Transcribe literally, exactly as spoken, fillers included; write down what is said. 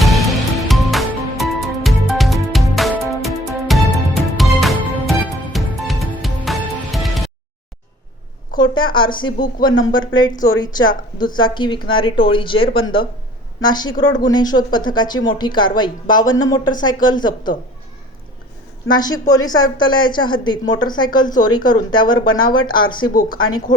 खोट्या RC book व number plate चोरीच्या दुचाकी विकणारी टोळी जेरबंद. नाशिक रोड गुन्हे शोध पथकाची मोठी कारवाई, बावन्न मोटरसायकल जप्त. नाशिक पोलीस आयुक्तालयाच्या हद्दीत मोटरसायकल चोरी करून त्यावर बनावट आरसी बुक आणि.